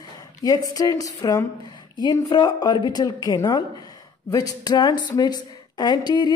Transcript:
Extends from infraorbital canal, which transmits anterior.